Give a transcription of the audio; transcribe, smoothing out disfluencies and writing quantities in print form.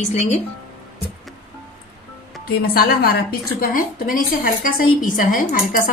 Piece लेंगे। तो ये मसाला हमारा पीस चुका है। तो मैंने इसे हल्का सा ही पीसा है, हल्का सा।